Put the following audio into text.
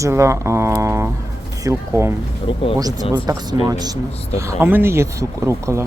Цілком. Рукола Боже, це буде так 15 гривень, смачно. 100 грам. А в мене є рукола.